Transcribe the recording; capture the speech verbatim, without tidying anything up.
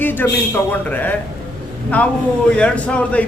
ಜಮೀನು ತಗೊಂಡ್ರೆ ನಾವು ಎರಡು ಸಾವಿರದ.